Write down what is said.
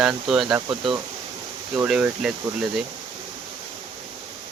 आणतो आणि दाखवतो केवढे भेटले आहेत कुर्ले ते.